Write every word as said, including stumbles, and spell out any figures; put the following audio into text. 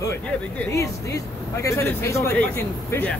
Good. Yeah, they did. These, these, like I said, it tastes like taste. Fucking fish. Yeah.